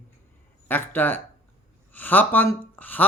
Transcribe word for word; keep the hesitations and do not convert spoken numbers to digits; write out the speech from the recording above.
একটা হাফ আন হাফ।